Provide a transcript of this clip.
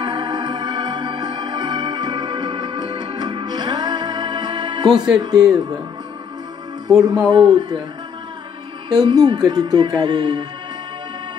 Com certeza, por uma outra, eu nunca te trocarei.